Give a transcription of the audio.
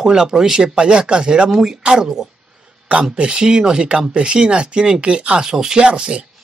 En la provincia de Pallasca será muy arduo. Campesinos y campesinas tienen que asociarse.